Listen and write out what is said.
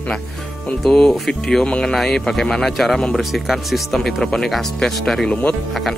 Nah, untuk video mengenai bagaimana cara membersihkan sistem hidroponik asbes dari lumut akan